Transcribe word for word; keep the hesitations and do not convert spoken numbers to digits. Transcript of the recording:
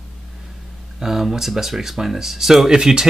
Um, what's the best way to explain this? So if you take